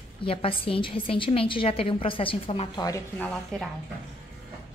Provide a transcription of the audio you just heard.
E a paciente recentemente já teve um processo inflamatório aqui na lateral.